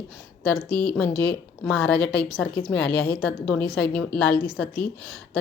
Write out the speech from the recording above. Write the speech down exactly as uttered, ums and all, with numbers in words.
तर ती म्हणजे महाराजा टाईपसारखीच मिळाली आहे. तर दोन्ही साईडनी लाल दिसतात ती. तर.